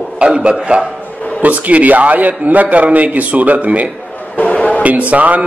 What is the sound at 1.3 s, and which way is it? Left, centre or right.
A man's voice, right.